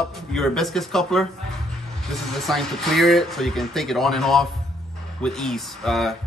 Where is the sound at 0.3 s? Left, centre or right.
Centre.